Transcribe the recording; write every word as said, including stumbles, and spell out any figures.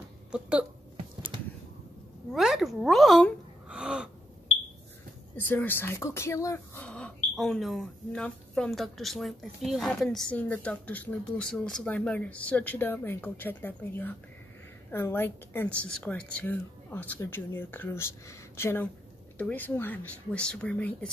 What the? Red rum? Is there a psycho killer? Oh no, not from Doctor Slump. If you haven't seen the Doctor Slump Blue Slime, search it up and go check that video out. And like and subscribe to Oscar Junior Cruz channel. The reason why I'm with Superman is